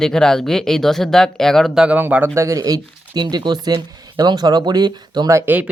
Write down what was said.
দেখে আসবে এই 10-এর দাগ, 11-র দাগ এবং 12-র দাগের এই তিনটে কোশ্চেন। এবং সর্বোপরি তোমরা এই।